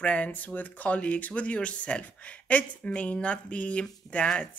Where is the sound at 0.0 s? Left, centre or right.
Left.